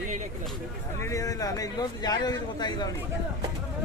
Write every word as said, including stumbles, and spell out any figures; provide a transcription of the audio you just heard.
ಅಲ್ಲಿ ಹಿಡಿಯೋದಿಲ್ಲ, ಅಲ್ಲೇ ಇನ್ನೊಂದು ಜಾರಿ ಹೋಗಿದ್ದು ಗೊತ್ತಾಗಿಲ್ಲ ಅವನಿಗೆ.